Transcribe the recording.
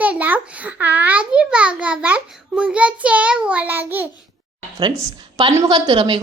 ஆதி பகவன் முகச்சே உலகு. ஃப்ரெண்ட்ஸ், பன்முக திறமை.